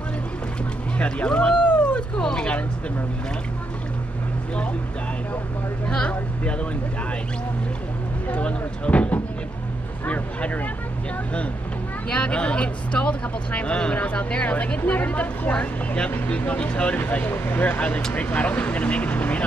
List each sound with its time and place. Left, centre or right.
0.9 s a sound: left
5.9 s speech: left
8.3 s speech: left
12.1 s speech: left
13.9 s speech: left
16.9 s speech: left